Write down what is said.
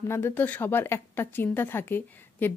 আপনাদের তো সবার একটা চিন্তা থাকে যে।